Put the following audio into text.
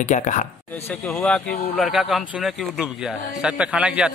क्या कहा। जैसे कि हुआ कि वो लड़का का हम सुने कि वो डूब गया है, शायद पैखाना गया।